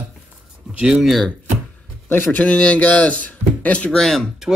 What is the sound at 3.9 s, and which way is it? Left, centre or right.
Speech, centre.